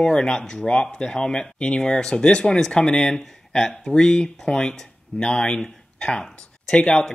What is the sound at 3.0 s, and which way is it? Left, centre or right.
Speech, centre.